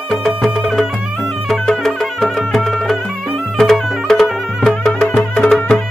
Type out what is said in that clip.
(no speech)